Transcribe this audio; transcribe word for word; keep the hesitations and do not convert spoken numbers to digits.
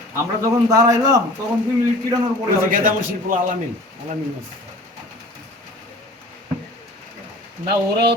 আমরা যখন দাঁড়াইলাম তখন দুই মিনিট কিরানোর পরে গেদা মুর্শিদ আলামিন আলামিন। না, ওরাও।